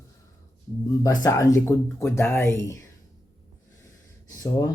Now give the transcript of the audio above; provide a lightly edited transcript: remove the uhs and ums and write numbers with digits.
Basa ang likod ko, day. So,